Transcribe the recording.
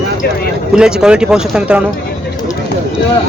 पिल्लाची quality पाहू शकता मित्रांनो.